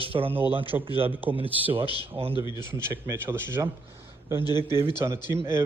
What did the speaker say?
Restoranı olan çok güzel bir komünitesi var. Onun da videosunu çekmeye çalışacağım. Öncelikle evi tanıtayım. Ev